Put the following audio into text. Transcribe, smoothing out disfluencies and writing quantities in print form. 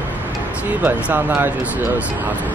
基本上大概就是20%左右。